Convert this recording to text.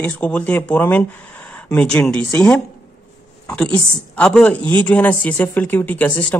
इसको बोलते हैं फोरामेन मेजेंडी, सही है। तो इस अब ये जो है ना CSF field cavity का सिस्टम।